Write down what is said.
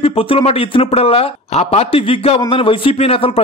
పొత్తుల మాట ఎత్తినప్పుడల్లా ఆ పార్టీ వీక్గా ఉందని వైసీపీ నేతలు.